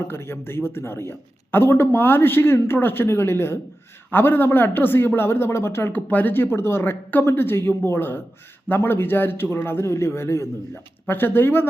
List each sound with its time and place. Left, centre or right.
0.1 s a man's voice: left